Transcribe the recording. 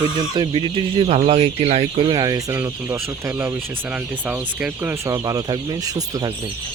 পর্যন্ত। ভিডিওটি যদি ভালো লাগে একটি লাইক করবেন, আর এই চ্যানেল নতুন দর্শক থাকলে অবশ্যই চ্যানেলটি সাবস্ক্রাইব করেন। সবাই ভালো থাকবেন, সুস্থ থাকবেন।